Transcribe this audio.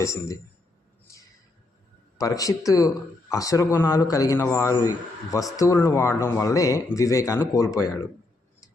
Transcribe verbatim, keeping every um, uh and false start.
చేసింది. పరీక్షిత్తు అసుర గుణాలు కలిగిన వారి వస్తువులను వాడడం వల్లే వివేకాన్ని కోల్పోయాడు.